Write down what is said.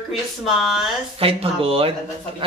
Christmas. Kahit pagod.